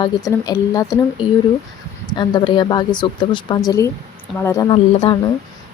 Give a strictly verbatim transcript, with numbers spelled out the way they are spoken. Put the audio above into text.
ഭാഗ്യത്തിനും എല്ലാത്തിനും ഈ ഒരു എന്താ പറയുക ഭാഗ്യസൂക്ത പുഷ്പാഞ്ജലി വളരെ നല്ലതാണ്.